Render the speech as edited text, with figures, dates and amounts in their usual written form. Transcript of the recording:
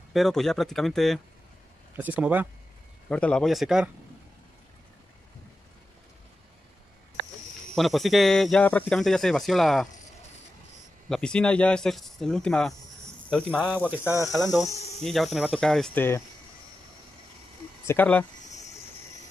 Pero pues ya prácticamente así es como va. Ahorita la voy a secar. Bueno, pues sí que ya prácticamente ya se vació la piscina y ya esta es la última agua que está jalando. Y ya ahorita me va a tocar secarla.